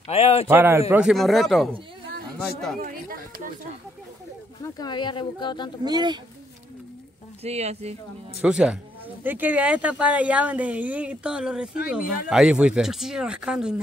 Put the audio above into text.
Para el próximo reto. Nunca me había rebuscado tanto. Mire. Sí, así. Sucia. Es que vi a esta para allá donde llegué todos los residuos. Ahí fuiste. Yo estoy rascando y